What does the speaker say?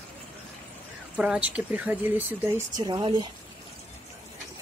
Прачки приходили сюда и стирали.